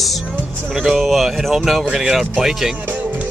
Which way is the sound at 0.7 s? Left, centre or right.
Centre.